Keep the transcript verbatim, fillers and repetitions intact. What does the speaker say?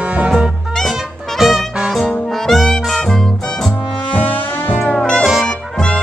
(no speech)